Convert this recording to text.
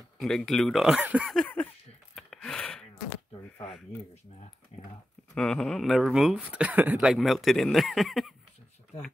Like glued on. You know, 35 years, man. You know. Uh-huh. Never moved. Like melted in there.